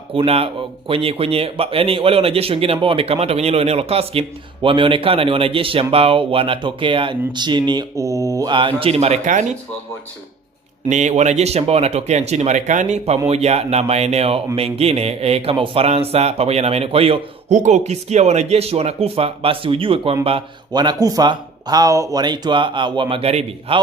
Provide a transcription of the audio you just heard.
Kuna kwenye yani wale wanajeshi wengine ambao wamekamatwa kwenye hilo eneo la Kursk wameonekana ni wanajeshi ambao wanatokea nchini Marekani. Ni wanajeshi ambao wanatokea nchini Marekani pamoja na maeneo mengine kama Ufaransa pamoja na maeneo. Kwa hiyo huko ukisikia wanajeshi wanakufa, basi ujue kwamba wanakufa hao wanaitwa wa magharibi. Hao.